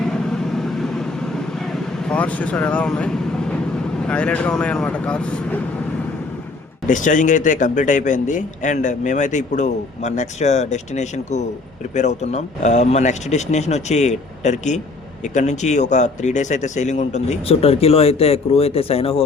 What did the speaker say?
Cars చూసారు ఎలా ఉన్నాయి, హైలైట్గా ఉన్నాయి అనమాట కార్స్. డిశ్చార్జింగ్ అయితే కంప్లీట్ అయిపోయింది. అండ్ మేమైతే ఇప్పుడు మా నెక్స్ట్ డెస్టినేషన్కు ప్రిపేర్ అవుతున్నాం. మా నెక్స్ట్ డెస్టినేషన్ వచ్చి టర్కీ. ఇక్కడ నుంచి ఒక 3 డేస్ అయితే సైలింగ్ ఉంటుంది. సో టర్కీలో అయితే క్రూ అయితే సైన్ ఆఫ్.